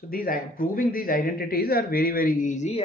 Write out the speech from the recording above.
So proving these identities are very, very easy.